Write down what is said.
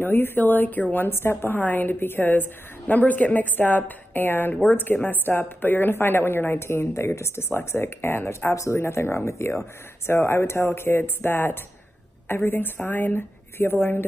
Know you feel like you're one step behind because numbers get mixed up and words get messed up, but you're gonna find out when you're 19 that you're just dyslexic and there's absolutely nothing wrong with you. So I would tell kids that everything's fine. If you have a learning